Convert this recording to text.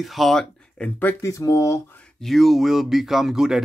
Hard and practice more, you will become good at